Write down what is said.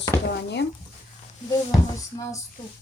Стані. Дивимось наступний.